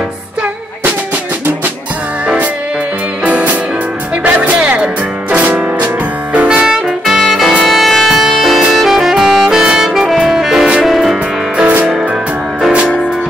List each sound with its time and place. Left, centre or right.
3.3 s music: right
6.7 s music: centre
8.7 s saxophone: centre
10.9 s music: centre